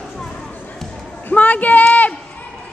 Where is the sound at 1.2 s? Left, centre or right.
Left.